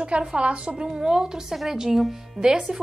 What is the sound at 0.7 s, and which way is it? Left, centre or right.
A woman's voice, centre.